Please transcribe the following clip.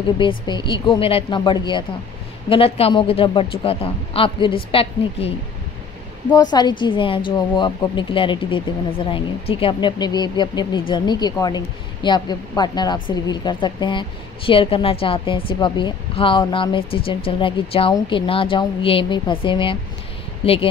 के बेस पे ईगो मेरा इतना बढ़ गया था, गलत कामों की तरफ बढ़ चुका था, आपकी रिस्पेक्ट नहीं की। बहुत सारी चीज़ें हैं जो वो आपको अपनी क्लैरिटी देते हुए नज़र आएंगे, ठीक है। अपने अपने वे पे, अपनी अपनी जर्नी के अकॉर्डिंग ये आपके पार्टनर आपसे रिवील कर सकते हैं, शेयर करना चाहते हैं। सिर्फ अभी हाँ और ना में स्टिचन चल रहा है कि जाऊँ कि ना जाऊँ, ये भी फंसे हुए हैं, लेकिन।